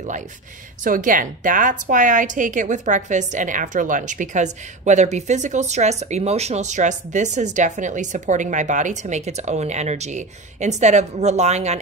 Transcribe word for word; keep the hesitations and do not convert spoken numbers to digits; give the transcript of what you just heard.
Life. So again, that's why I take it with breakfast and after lunch, because whether it be physical stress, emotional stress, this is definitely supporting my body to make its own energy instead of relying on